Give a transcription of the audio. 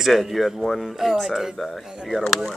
You did. You had one 8-sided die. You got a 1.